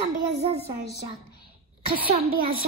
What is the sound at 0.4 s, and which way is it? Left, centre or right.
Speech, centre.